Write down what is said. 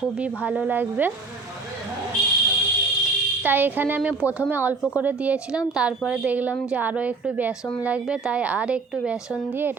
খুবই ভালো লাগবে। তাই এখানে আমি প্রথমে অল্প করে দিয়েছিলাম, তারপরে দেখলাম যে আরও একটু বেসন লাগবে, তাই আর একটু বেসন দিয়ে।